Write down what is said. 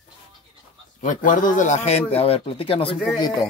Recuerdos de la gente, a ver, platícanos un poquito.